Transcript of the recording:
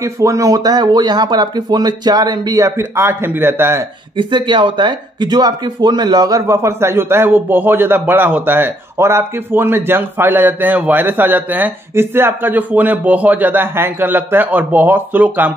Phone में होता है वो यहाँ पर आपके फ़ोन में 4 MB या फिर 8 MB रहता है। इससे क्या होता है कि जो आपके फ़ोन में logger buffer size होता है वो बहुत ज़्यादा बड़ा होता है और आपके फ़ोन में जंक फाइल आ जाते हैं, वायरस आ जाते हैं। इससे आपका जो फ़ोन है बहुत ज़्यादा हैंग करने लगता है और बहुत स्लो काम।